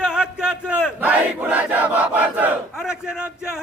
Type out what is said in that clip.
हक्काचं नाही कुणाच्या बापाचं. आरक्षण आमच्या.